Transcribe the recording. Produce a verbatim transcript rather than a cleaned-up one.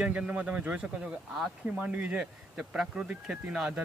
કેન્દ્રમાં તમે જોઈ શકો છો કે આખી માંડવી છે તે પ્રાકૃતિક ખેતીના આધારે.